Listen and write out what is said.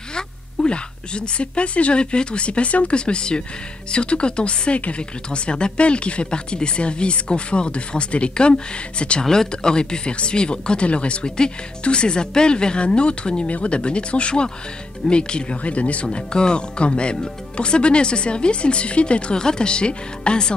Oula, je ne sais pas si j'aurais pu être aussi patiente que ce monsieur. Surtout quand on sait qu'avec le transfert d'appel qui fait partie des services confort de France Télécom, cette Charlotte aurait pu faire suivre, quand elle l'aurait souhaité, tous ses appels vers un autre numéro d'abonné de son choix, mais qui lui aurait donné son accord quand même. Pour s'abonner à ce service, il suffit d'être rattaché à un centre.